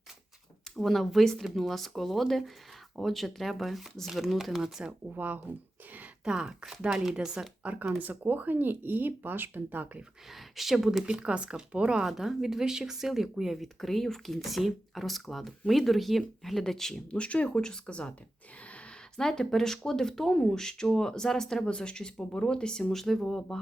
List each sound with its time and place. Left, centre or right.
0.8 s speech: centre
4.9 s speech: right
6.2 s speech: centre
7.0 s speech: centre
7.6 s speech: right
10.6 s speech: centre
11.0 s speech: right
12.0 s speech: centre
17.1 s speech: left
17.6 s speech: left
19.1 s speech: centre